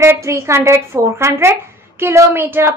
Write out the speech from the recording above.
300, 400 kilometer.